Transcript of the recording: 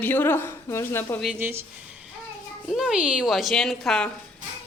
Biuro, można powiedzieć. No i łazienka.